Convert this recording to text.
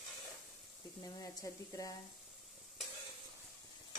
दिखने में अच्छा दिख रहा है।